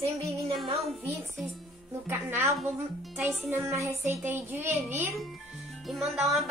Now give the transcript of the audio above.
Sejam bem-vindos a mais um vídeo no canal. Vou estar ensinando uma receita aí de ervilha e mandar um